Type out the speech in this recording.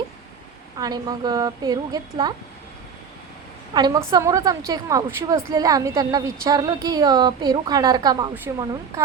आणि मग पेरू घेतला. आणि मग समोरच आमची एक मावशी बसलेले, आम्ही त्यांना विचारलं की पेरू खाणार का मावशी म्हणून.